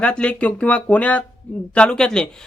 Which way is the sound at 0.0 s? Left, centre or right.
Left.